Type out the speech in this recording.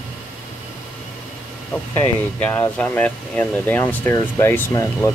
Okay guys, I'm in the downstairs basement.